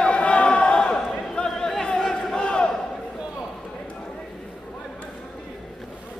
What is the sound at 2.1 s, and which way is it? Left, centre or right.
Battle cry, centre.